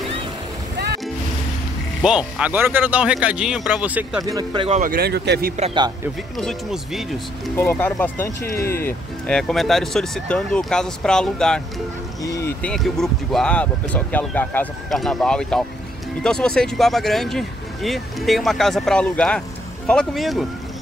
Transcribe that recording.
Bom, agora eu quero dar um recadinho para você que tá vindo aqui para Iguaba Grande ou quer vir para cá. Eu vi que nos últimos vídeos colocaram bastante comentários solicitando casas para alugar. E tem aqui o grupo de Iguaba, o pessoal que quer alugar casa pro carnaval e tal. Então se você é de Iguaba Grande e tem uma casa para alugar, fala comigo.